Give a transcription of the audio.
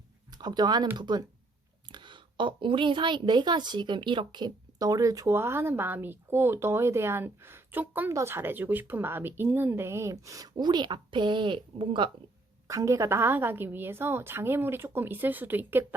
걱정하는 부분. 우리 사이, 내가 지금 이렇게 너를 좋아하는 마음이 있고 너에 대한 조금 더 잘해주고 싶은 마음이 있는데 우리 앞에 뭔가 관계가 나아가기 위해서 장애물이 조금 있을 수도 있겠다.